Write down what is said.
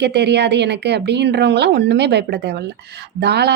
தெரியாது எனக்கு அப்படின்றவங்களாம் ஒன்றுமே பயப்பட தேவையில்ல.